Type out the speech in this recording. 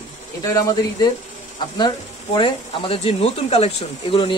এটা হলো আমাদের ঈদের আপনার পরে আমাদের যে নতুন কালেকশন এগুলো নিয়ে।